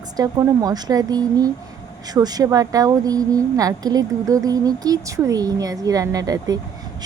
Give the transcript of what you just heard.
Extra কোনো মশলা দিইনি, সর্ষে বাটাও দিইনি, নারকেলের দুধও দিইনি, কিচ্ছু দিইনি আজকে রান্নাটাতে।